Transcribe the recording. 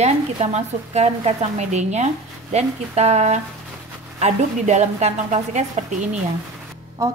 Kita masukkan kacang medenya dan kita aduk di dalam kantong plastiknya seperti ini ya.